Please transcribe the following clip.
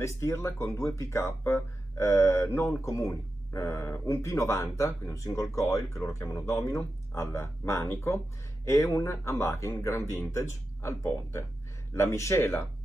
Allestirla con due pick-up non comuni, un P90, quindi un single coil che loro chiamano Domino, al manico, e un humbucking Grand Vintage al ponte. La miscela.